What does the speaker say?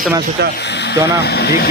तो मैं सोचा क्यों ना भीग।